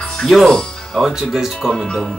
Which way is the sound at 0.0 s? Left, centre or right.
Centre.